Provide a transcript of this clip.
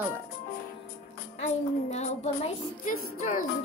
I know, but my sister's.